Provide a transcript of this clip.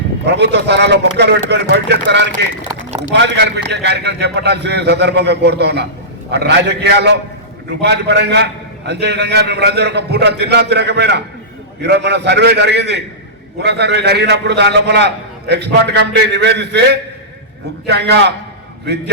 ప్రభుత్వ స్థలాల్లో మొక్కలు పెట్టుకొని భవిష్యత్ తరానికి ఉపాధి కల్పించే కార్యక్రమం చేపట్టాల్సిన సందర్భంగా కోరుతా ఉన్నా. అటు రాజకీయాల్లో, ఇటు ఉపాధి పరంగా, అంతేవిధంగా మిమ్మల్ని అందరూ ఒక పూట తిన్నా తినకపోయినా ఈరోజు మన సర్వే జరిగింది. కుల సర్వే జరిగినప్పుడు దాని లోపల ఎక్స్పర్ట్ కమిటీ నివేదిస్తే ముఖ్యంగా విద్య.